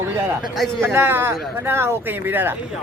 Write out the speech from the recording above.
ပေးထားတာ။ဖိနပ်ကဟိုကရင်ပေးထားတာ။